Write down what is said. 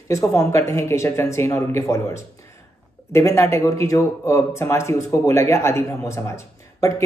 जिसको फॉर्म करते हैं केशव चंद्र सेन और उनके फॉलोअर्स। देवेंद्रनाथ टैगोर की जो समाज थी उसको बोला गया आदि ब्रह्मो समाज। बट।